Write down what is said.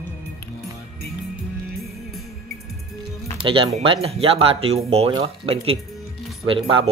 Dài dài 1 mét nha, giá 3 triệu một bộ nha bác, Benking. Về được 3 bộ.